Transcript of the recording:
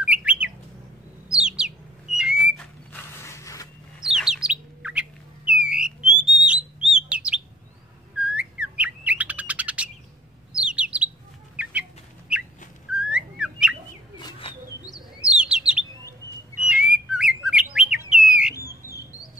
(no speech)